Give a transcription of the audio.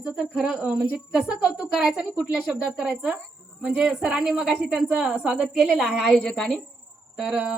तर खरं म्हणजे कसं कौतुक करायचं आणि कुठल्या शब्दात करायचं, म्हणजे सरांनी मगाशी त्यांचं स्वागत केलेलं आहे आयोजकांनी. तर.